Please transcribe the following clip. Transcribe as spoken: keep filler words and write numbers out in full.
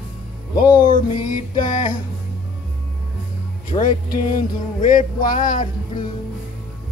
Lower me down, draped in the red, white, and blue.